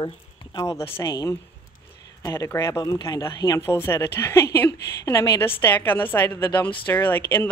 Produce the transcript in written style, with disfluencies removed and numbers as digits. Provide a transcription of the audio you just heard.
All the same. I had to grab them kind of handfuls at a time, and I made a stack on the side of the dumpster, like in